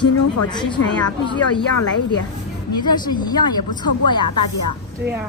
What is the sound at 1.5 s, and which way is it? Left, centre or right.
Speech, left.